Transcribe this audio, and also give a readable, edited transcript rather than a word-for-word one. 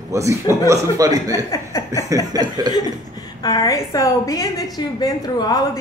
It wasn't funny then. All right. So being that you've been through all of